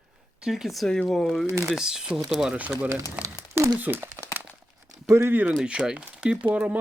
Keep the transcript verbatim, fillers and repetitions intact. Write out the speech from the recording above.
Тільки це його він десь свого товариша бере. Ну, не суть. Перевірений чай. І по аромату.